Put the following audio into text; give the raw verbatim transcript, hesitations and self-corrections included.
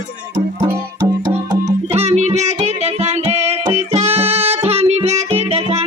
धामी भेजी ते संदेश चा, धामी भेजी ते।